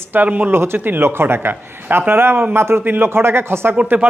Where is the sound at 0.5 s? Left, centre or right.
Right.